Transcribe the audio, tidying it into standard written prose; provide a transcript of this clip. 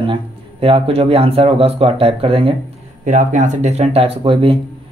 है। फिर आपको जो भी आंसर होगा उसको आप टाइप कर देंगे। फिर आपको यहाँ से डिफरेंट टाइप से कोई भी।